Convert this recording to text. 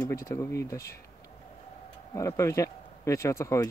Nie będzie tego widać. Ale pewnie wiecie, o co chodzi.